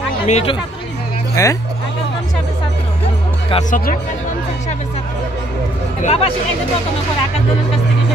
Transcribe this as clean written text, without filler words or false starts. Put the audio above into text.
মেয়েটা হ্যাঁ, কার ছাত্র? বাবা শিখাইছে প্রথমে, পরে আকাশ কাছ থেকে।